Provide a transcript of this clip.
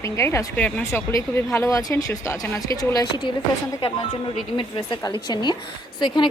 Guide. আজকে আপনারা সকলেই খুবই ভালো আছেন, সুস্থ আছেন। আজকে চলে আসি টিউলিপ ফ্যাশন থেকে আপনার জন্য রেডিমেড ড্রেসের কালেকশন নিয়ে। সো এখানে।